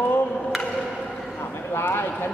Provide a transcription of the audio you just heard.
ง ไม่เป็นไรแค่